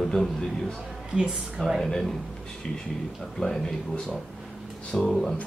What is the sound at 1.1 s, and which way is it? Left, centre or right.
Speech, centre.